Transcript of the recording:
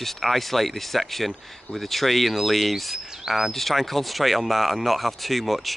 Just isolate this section with the tree and the leaves and just try and concentrate on that and not have too much.